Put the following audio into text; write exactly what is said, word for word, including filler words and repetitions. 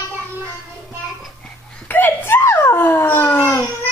Good job!